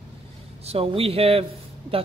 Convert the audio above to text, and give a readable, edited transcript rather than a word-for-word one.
So we have that.